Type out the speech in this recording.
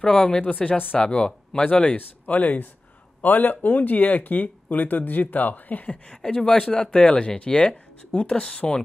Provavelmente você já sabe, ó. Mas olha isso, olha isso. Olha onde é aqui o leitor digital. É debaixo da tela, gente. E é ultrassônico.